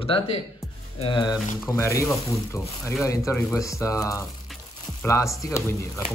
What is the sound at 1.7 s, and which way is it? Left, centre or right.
Speech, left.